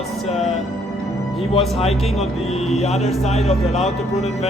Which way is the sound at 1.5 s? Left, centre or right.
Left.